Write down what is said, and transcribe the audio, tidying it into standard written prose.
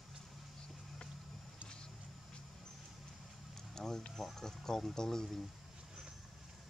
ហើយវក់ក្រមទៅលើវិញ។